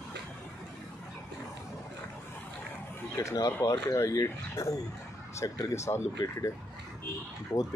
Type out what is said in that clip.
ये कचनार पार्क है, ये सेक्टर के साथ लोकेटेड है। बहुत।